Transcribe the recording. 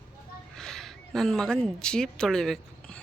ನನ್ನ ಮಗನ ಜೀಪ್ ತೊಳಿಬೇಕು.